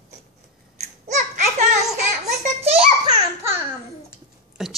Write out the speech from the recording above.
Look, I found a hat with a tear pom-pom. A